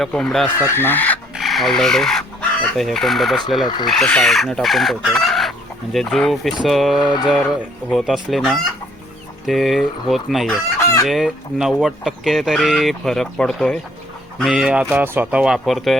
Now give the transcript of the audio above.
कोंबड्या असतात ना ऑलरेडी, आता हे कोंबड्या बसलेल्या आहेत, तिथं साईडने टाकून ठेवतो. म्हणजे जो पिसं जर होत असले ना, ते होत नाही आहेत. म्हणजे 90% तरी फरक पडतो आहे. मी आता स्वतः वापरतो आहे.